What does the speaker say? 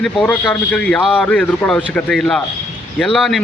ಪೌರ ಕಾರ್ಮಿಕರಿಗೆ ಯಾರೂ ಹೆದರ್ಕೊಳ್ಳೋ ಅವಶ್ಯಕತೆ ಇಲ್ಲ. ಎಲ್ಲ ನಿಮ್ಮ.